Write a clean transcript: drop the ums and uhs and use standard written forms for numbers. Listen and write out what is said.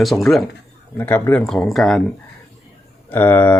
สองเรื่องนะครับเรื่องของการ